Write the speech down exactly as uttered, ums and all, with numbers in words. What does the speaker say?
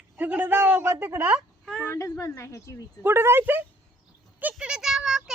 तिकडे जावं का तिकडं? तोंडच बंद नाही ह्या चिवीचं. कुठे जायचंय? तिकडे जावं.